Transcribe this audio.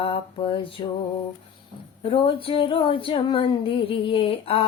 આપજો. રોજ રોજ મંદિરીએ.